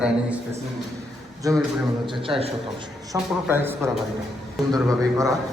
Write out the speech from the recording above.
Dining space, জমির পরিমাণ হচ্ছে 4 শতাংশ। সম্পূর্ণ টাইলস করা বাড়িটা, সুন্দরভাবেই করা।